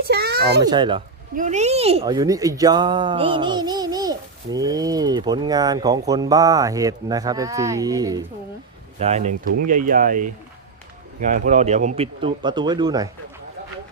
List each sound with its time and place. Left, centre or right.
0.0 s a sound: right
0.6 s speech: centre
9.0 s speech: right